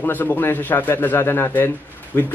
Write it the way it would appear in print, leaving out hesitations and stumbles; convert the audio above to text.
Nasubok na yan sa Shopee at Lazada natin. With